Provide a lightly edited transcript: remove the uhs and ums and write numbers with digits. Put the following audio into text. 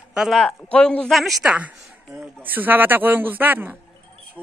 Valla koyun kuzlamış da. Şu havada koyun kuzlar mı?